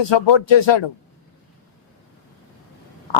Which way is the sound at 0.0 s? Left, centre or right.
Left.